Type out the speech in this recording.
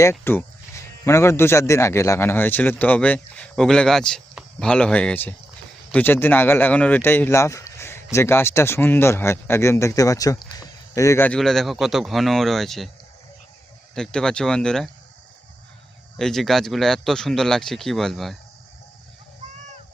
একটু মনে করো 2-4 দিন আগে লাগানো হয়েছিল, তবে ওগুলো গাছ ভালো হয়ে গেছে। 2-4 দিন আগে লাগানোর এটাই লাভ যে গাছটা সুন্দর হয় একদম। দেখতে পাচ্ছ এই যে গাছগুলো দেখো কত ঘন রয়েছে, দেখতে পাচ্ছ বন্ধুরা? এই যে গাছগুলো এত সুন্দর লাগছে কি বলবো আর।